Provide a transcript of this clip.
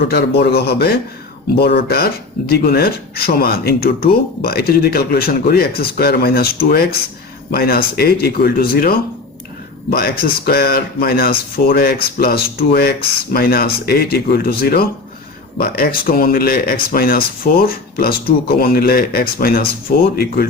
ছোটটার বর্গ হবে বড়টার দ্বিগুণের সমান, ইন্টু টু। বা এটা যদি ক্যালকুলেশন করি, x square minus two x minus eight equal to zero, বা x square minus four x plus two x minus eight equal to zero, বা এক্স কমন নিলে x minus four plus two common নিলে x minus four equal.